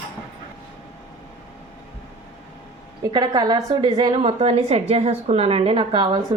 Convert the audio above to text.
ఇక్కడ colours design మొత్తం అన్నీ సెట్ చేసేసుకున్నానండి నాకు కావాల్సిన.